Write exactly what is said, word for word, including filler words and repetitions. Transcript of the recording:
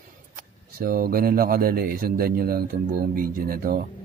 So, ganun lang kadali. Isundan nyo lang itong buong video na to.